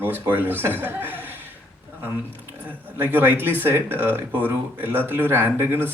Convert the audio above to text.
No spoilers. Like you rightly said, ഇപ്പോൾ ഒരു എല്ലാത്തിലും ഒരു ആന്റഗണിസ്റ്റ്.